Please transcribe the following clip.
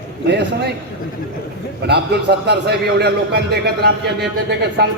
नाही, असं नाही. पण अब्दुल सत्तार साहेब एवढ्या लोकांदेखत, आमच्या नेते देखत सांगतो.